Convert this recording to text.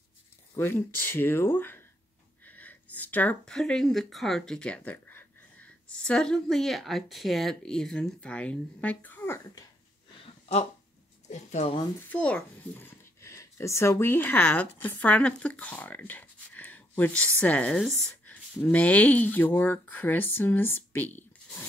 Going to start putting the card together. Suddenly, I can't even find my card. Oh, it fell on the floor. So we have the front of the card, which says, "May your Christmas be."